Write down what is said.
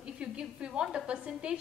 If you want a percentage,